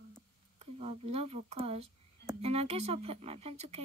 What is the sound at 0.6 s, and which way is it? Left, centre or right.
Speech, centre.